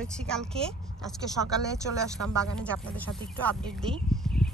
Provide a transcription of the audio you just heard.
কালকে, আজকে সকালে চলে আসলাম বাগানে যে আপনাদের সাথে একটু আপডেট দিই।